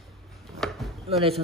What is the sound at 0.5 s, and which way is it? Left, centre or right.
Chopping, centre.